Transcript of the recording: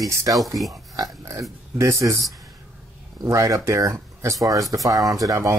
Stealthy. This is right up there as far as the firearms that I've owned.